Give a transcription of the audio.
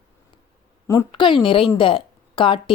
முட்கள் நிறைந்த காட்டில்.